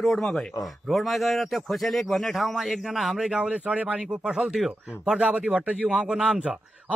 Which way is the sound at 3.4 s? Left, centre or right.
Right.